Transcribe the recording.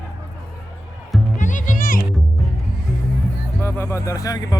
బా దర్శనానికి.